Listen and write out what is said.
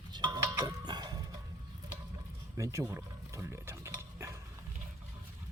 자, 일단 왼쪽으로 돌려야 잠기지.